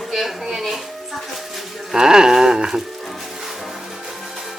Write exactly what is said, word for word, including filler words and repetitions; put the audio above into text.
이게 승현이. 아.